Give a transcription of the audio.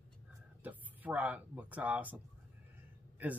The front looks awesome. Is